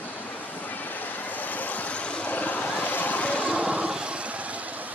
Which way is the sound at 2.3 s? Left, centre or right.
Left.